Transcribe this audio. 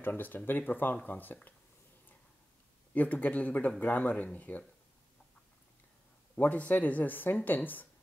To understand, very profound concept. You have to get a little bit of grammar in here. What he said is a sentence